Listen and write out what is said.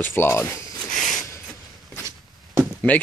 Flawed. Make